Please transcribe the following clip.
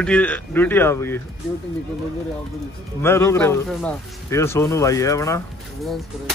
Duty आपकी। Duty नहीं करने दे रहे आप। मैं रोक रहा हूँ। ये सोनू भाई है अपना।